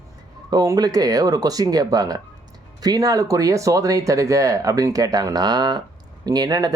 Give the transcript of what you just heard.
இப்போ உங்களுக்கு ஒரு கொஸ்டின் கேட்பாங்க, ஃபீனாலுக்குரிய சோதனை தருக அப்படின்னு கேட்டாங்கன்னா நீங்கள் என்னென்ன